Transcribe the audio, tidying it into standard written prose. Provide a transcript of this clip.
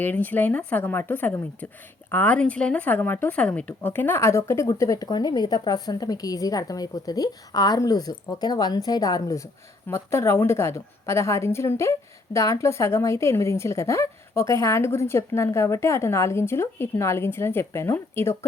7 ఇంచులైనా సగం అటు సగం ఇటు, 6 ఇంచులైనా సగం అటు సగం ఇటు. ఓకేనా? అదొక్కటి గుర్తుపెట్టుకోండి, మిగతా ప్రాసెస్ అంతా మీకు ఈజీగా అర్థమైపోతుంది. ఆర్మ్ లూజు, ఓకేనా? One side arm loose, మొత్తం రౌండ్ కాదు. 16 ఇంచులు ఉంటే దాంట్లో సగం అయితే 8 ఇంచులు కదా. ఒక హ్యాండ్ గురించి చెప్తున్నాను కాబట్టి అటు 4 ఇంచులు ఇటు 4 ఇంచులు అని చెప్పాను. ఇదొక్కటి.